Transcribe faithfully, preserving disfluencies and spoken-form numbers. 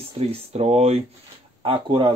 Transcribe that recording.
Bystrý stroj, akurát.